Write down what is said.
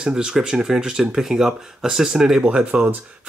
In the description if you're interested in picking up Assist and Enable headphones.